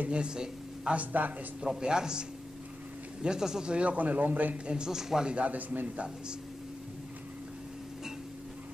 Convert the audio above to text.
Empequeñece hasta estropearse. Y esto ha sucedido con el hombre en sus cualidades mentales.